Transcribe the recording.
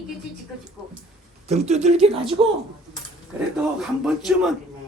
등 두들겨 가지고 그래도 한 번쯤은.